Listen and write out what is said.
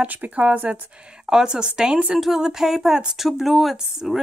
Because it also stains into the paper. It's too blue, it's